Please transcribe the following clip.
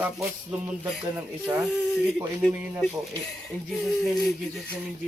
Tapos lumundag ka ng isa. Sige po, inumin niyo na po. In Jesus name, in Jesus name, in